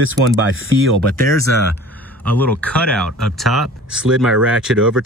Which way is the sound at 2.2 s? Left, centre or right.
Centre.